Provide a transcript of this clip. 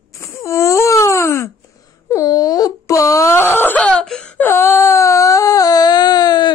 Ua, pa.